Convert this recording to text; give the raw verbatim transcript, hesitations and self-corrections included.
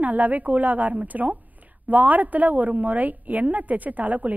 நல்லாவே கூலாக ஆரம்பிச்சிரும். வாரத்தில் ஒரு முறை எண்ணெய் தேய்ச்சி தலை குளி.